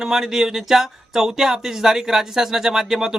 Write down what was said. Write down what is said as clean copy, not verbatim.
सन्मान निधी योजनेच्या चौथ्या हप्त्याची तारीख राज्य शासनाच्या माध्यमातून.